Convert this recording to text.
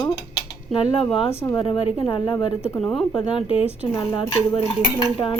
நல்லா வாசம் வர வரைக்கும் நல்லா வறுத்துக்கணும். அப்போ தான் டேஸ்ட்டு நல்லாயிருக்கும். இது ஒரு டிஃப்ரெண்ட்டான.